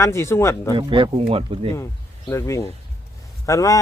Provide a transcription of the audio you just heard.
านสิสุงวด เนี่ยแพ้คู่งวดพุ่นนี่ เลิกวิ่งคันว่า